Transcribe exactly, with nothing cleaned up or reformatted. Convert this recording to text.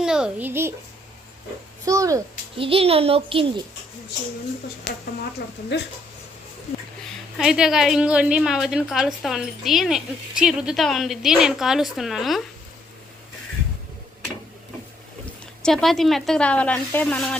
ఇది చూడు, ఇది నన్ను నొక్కింది. ఎందుకు అట్లా మాట్లాడుతుంది? అయితే గా- ఇంకోండి, మా వదిన కాలుస్తూ ఉండిద్ది, నే- చీ రుద్దుతూ ఉండిద్ది, నేను కాలుస్తున్నాను. చపాతీ మెత్తగా రావాలంటే మనం.